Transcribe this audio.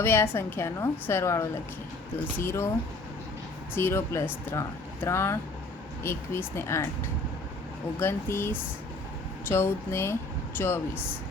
હવે આ સંખ્યાનો સરવાળો લખીએ તો 0 0 પ્લસ 3 3, 21 ને 8 29, 14 ને 24.